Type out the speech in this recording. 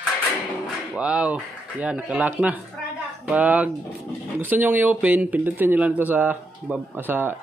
Wow, yan, nakalock na. Pag gusto nyo i-open, pindutin nyo lang ito sa.